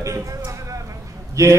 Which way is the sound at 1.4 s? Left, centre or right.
Right.